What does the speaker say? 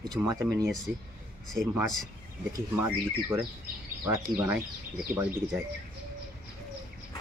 কিছু মাছ আমি নিয়ে এসেছি, সেই মাছ দেখি মা দিদি কী করে, ওরা কী বানায়, দেখি বাড়ির দিকে যাই।